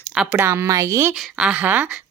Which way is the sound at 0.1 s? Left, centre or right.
Centre.